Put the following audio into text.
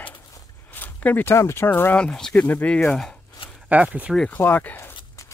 Gonna be time to turn around. It's getting to be after 3 o'clock.